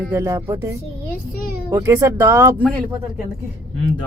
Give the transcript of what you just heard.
ఇక లేకపోతే See you soon. ఒకేసారి దాబమని వెళ్ళిపోతారు కిందకి.